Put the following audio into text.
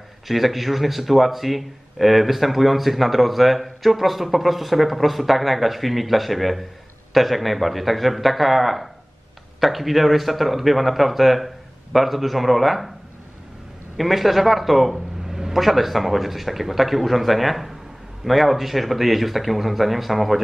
czyli z jakichś różnych sytuacji występujących na drodze, czy po prostu sobie po prostu tak nagrać filmik dla siebie. Też jak najbardziej. Także taki wideorejestrator odgrywa naprawdę bardzo dużą rolę i myślę, że warto posiadać w samochodzie coś takiego, takie urządzenie. No ja od dzisiaj już będę jeździł z takim urządzeniem w samochodzie.